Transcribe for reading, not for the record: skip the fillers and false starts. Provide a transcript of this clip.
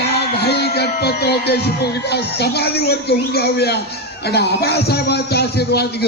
भाई गणपतराव देशमुख समाधीवर घेऊन जाऊया आणि आबासाहेबांचा आशीर्वाद घेऊ.